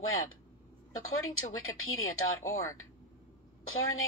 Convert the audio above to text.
Web. According to Wikipedia.org, Chlorination.